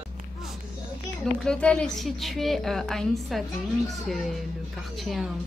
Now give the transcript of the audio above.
Donc l'hôtel est situé à Insadong, c'est le quartier un